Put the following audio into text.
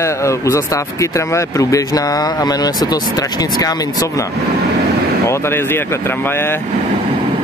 U zastávky tramvaje Průběžná a jmenuje se to Strašnická mincovna. O, tady jezdí takhle tramvaje.